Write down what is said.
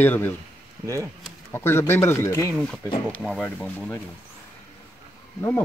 Mesmo. É. Uma coisa bem brasileira. E quem nunca pescou com uma vara de bambu, né, Diego? Não,